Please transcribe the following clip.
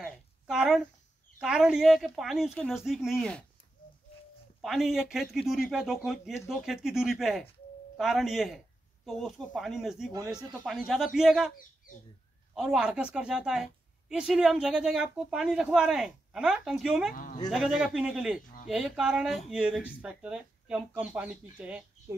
है। कारण ये है कि पानी उसके नज़दीक नहीं है, पानी एक खेत की दूरी पे, दो खेत की दूरी पे है, कारण ये है। तो वो उसको पानी नज़दीक होने से तो पानी ज़्यादा पिएगा और वो हरकस कर जाता है। इसीलिए हम जगह जगह आपको पानी रखवा रहे हैं, है ना, टंकियों में जगह जगह पीने के लिए। यही एक कारण है, ये रिस्क फैक्टर है कि हम कम पानी पीते हैं। तो।